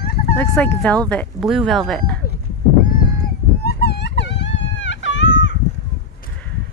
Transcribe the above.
Looks like velvet, blue velvet.